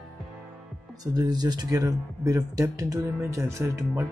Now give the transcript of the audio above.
So this is just to get a bit of depth into the image. I'll set it to